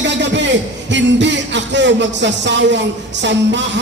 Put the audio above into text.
Gagabi, hindi ako magsasawang samahan.